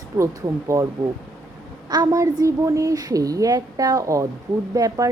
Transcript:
প্রথম পর্ব। আমার জীবনে সেই একটা অদ্ভুত ব্যাপার।